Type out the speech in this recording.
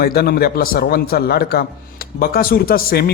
मैदानामध्ये आपला सर्वांचा लाडका बकासूरचा सेमी.